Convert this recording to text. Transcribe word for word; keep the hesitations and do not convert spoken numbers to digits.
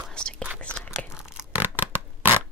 Plastic getting stuck.